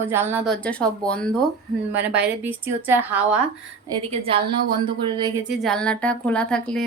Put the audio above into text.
জানলা দরজা সব বন্ধ, মানে বাইরে বৃষ্টি হচ্ছে আর হাওয়া, এদিকে জানলাও বন্ধ করে রেখেছি। জানলাটা খোলা থাকলে।